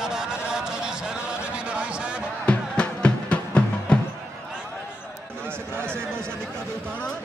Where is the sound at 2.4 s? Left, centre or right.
Centre.